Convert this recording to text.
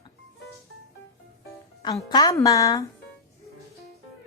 Ang kama.